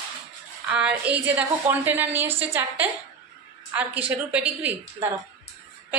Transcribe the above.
আর এই যে দেখো কন্টেনার নিয়ে এসছে চারটে। আর কি শেরুর পেডিগ্রি, দাঁড়াও।